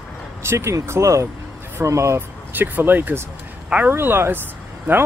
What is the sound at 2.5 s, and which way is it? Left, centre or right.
Speech, right.